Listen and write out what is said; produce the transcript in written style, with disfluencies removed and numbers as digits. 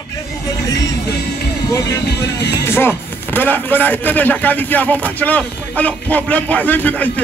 Bon, Gonaïves te deja kalifye avan match lan. Alò, pwoblèm pou Island United.